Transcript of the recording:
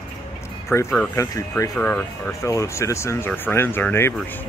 Pray for our country, pray for our fellow citizens, our friends, our neighbors.